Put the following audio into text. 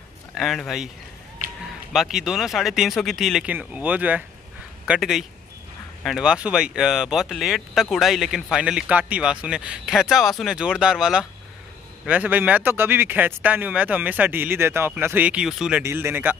And भाई बाकी दोनों 350 की थी, लेकिन वो जो है कट गई। एंड वासु भाई बहुत लेट तक उड़ाई, लेकिन फाइनली काटी वासु ने, खींचा वासु ने जोरदार वाला। वैसे भाई मैं तो कभी भी खींचता नहीं हूँ, मैं तो हमेशा ढील ही देता हूँ, अपना तो एक ही उसूल है ढील देने का।